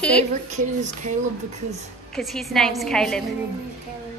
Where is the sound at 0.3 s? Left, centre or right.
Centre.